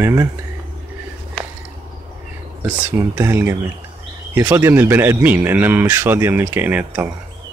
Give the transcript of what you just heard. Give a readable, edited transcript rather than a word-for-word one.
تماما، بس في منتهى الجمال. هي فاضية من البني آدمين، إنما مش فاضية من الكائنات طبعا.